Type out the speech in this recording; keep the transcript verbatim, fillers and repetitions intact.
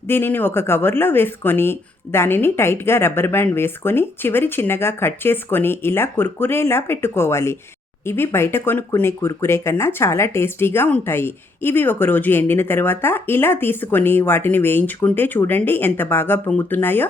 దీనిని ఒక కవర్లో వేసుకొని దానిని టైట్గా రబ్బర్ బ్యాండ్ వేసుకొని చివరి చిన్నగా కట్ చేసుకొని ఇలా కుర్కురేలా పెట్టుకోవాలి. ఇవి బయట కొనుక్కునే కుర్కురే కన్నా చాలా టేస్టీగా ఉంటాయి. ఇవి ఒకరోజు ఎండిన తర్వాత ఇలా తీసుకొని వాటిని వేయించుకుంటే చూడండి ఎంత బాగా పొంగుతున్నాయో.